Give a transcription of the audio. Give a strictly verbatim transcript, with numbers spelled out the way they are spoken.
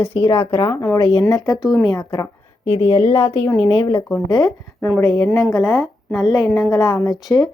சீராக்குறான், நம்மளோட எண்ணத்தை தூய்மையாக்குறான். இது எல்லாத்தையும் நினைவில் கொண்டு நம்மளுடைய எண்ணங்களை நல்ல எண்ணங்களாக அமைச்சு.